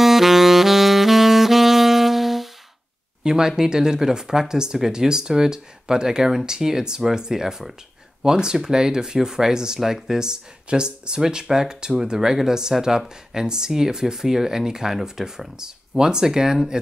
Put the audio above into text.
You might need a little bit of practice to get used to it, but I guarantee it's worth the effort. Once you played a few phrases like this, just switch back to the regular setup and see if you feel any kind of difference. Once again,